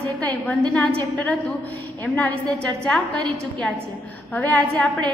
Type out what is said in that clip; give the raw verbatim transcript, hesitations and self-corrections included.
જે કંઈ વંદના ચેપ્ટર હતું એમના વિશે ચર્ચા કરી ચૂક્યા છીએ. હવે આજે આપણે